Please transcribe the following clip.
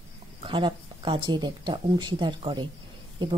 খারাপ কাজের একটা অংশীদার করে এবং।